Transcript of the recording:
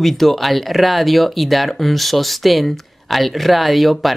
Al radio y dar un sostén al radio para.